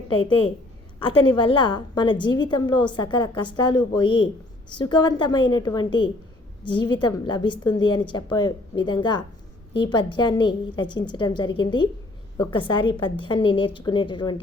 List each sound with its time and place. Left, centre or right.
0.9 s a woman's voice: left